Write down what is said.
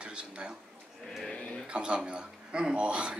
들으셨나요? 네. 감사합니다. 응.